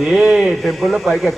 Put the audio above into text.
ఏ టెంపుల్లో పైకి.